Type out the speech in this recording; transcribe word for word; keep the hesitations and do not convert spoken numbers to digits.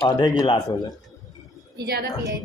आधे गिलास हो जाए। ये ज्यादा पियाई।